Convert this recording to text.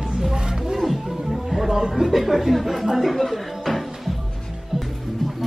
나도 그것 때문에. 아니 그것 때문에.